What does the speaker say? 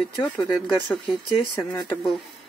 Цветет. Вот этот горшок ей тесен, но это был